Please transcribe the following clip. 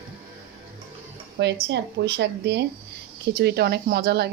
হয়েছে। আর পুঁই শাক দিয়ে খিচুড়িটা অনেক মজা লাগে।